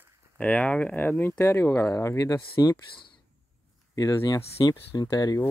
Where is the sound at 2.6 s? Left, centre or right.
Left.